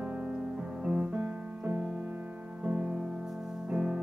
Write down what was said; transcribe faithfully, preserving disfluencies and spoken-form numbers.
(no speech)